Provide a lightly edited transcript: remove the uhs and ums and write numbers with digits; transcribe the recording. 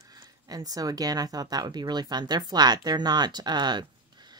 And so again, I thought that would be really fun. They're flat. They're not